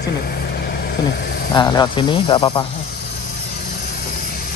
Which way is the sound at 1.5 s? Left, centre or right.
Centre.